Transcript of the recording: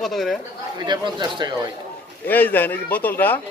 কত করে? এটা 50 টাকা ভাই। এই দেখেন, এই যে বোতলটা।